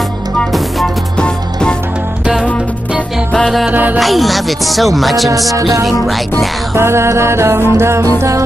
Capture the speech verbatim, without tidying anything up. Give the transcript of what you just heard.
I love it so much I'm screaming right now.